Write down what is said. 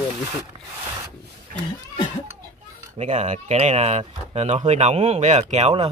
Với cả cái này là nó hơi nóng, với cả kéo là.